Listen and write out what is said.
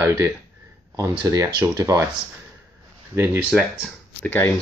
It onto the actual device. Then you select the games.